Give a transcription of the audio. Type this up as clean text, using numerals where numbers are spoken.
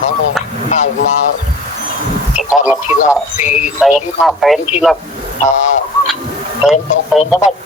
เขาก็ได้มา แต่ก่อนละทีละ 400,000 500,000 ทีละแสน 200,000 แล้วก็